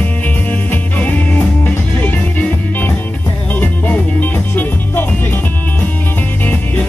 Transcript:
Go take that California trip. Go take.